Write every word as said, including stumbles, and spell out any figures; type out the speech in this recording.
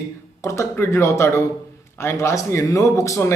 కృతకృత్యుడు అవుతాడు. ఆయన రాసిన ఎన్నో బుక్స్ ఉన్నాయి.